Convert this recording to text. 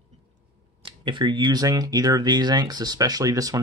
If you're using either of these inks, especially this one